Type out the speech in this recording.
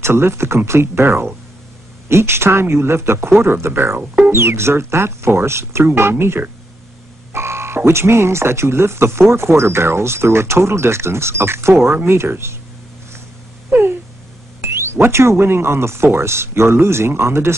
To lift the complete barrel, each time you lift a quarter of the barrel, you exert that force through 1 meter, which means that you lift the 4 quarter barrels through a total distance of 4 meters. What you're winning on the force, you're losing on the distance.